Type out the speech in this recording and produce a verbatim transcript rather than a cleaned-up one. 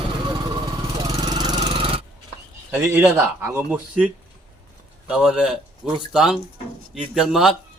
খালি এটা না, আমার মসজিদ, তারপরে গুরুস্থান, ঈদগাহ মাঠ।